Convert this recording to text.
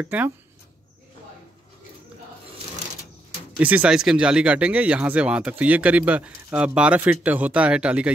सकते हैं आप, इसी साइज़ की हम जाली काटेंगे यहाँ से वहाँ तक। तो ये करीब 12 फीट होता है टाली का।